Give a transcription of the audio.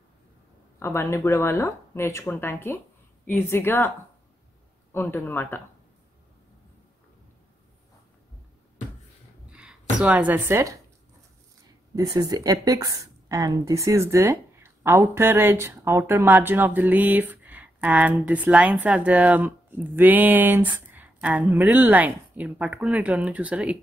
అవన్నీ కూడా వాళ్ళు నేర్చుకుంటానికి ఈజీగా ఉంటుందన్నమాట. So as I said, this is the apex and this is the outer edge, outer margin of the leaf, and these lines are the veins, and middle line. ఇది పట్టుకున్న ఇట్లా ఉంది చూసారా?